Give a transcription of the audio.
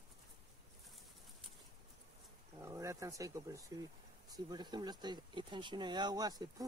Ahora están secos, pero si por ejemplo están llenos de agua, hace.